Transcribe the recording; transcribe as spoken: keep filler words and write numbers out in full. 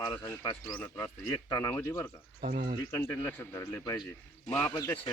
पालस आणि पाच किलो नत्र असतं एक टनामध्ये बरं का. टनामध्ये. ही कंटेंट लक्षात धरले पाहिजे. मग आपण त्या.